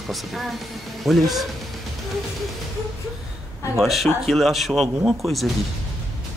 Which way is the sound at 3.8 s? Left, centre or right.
Centre.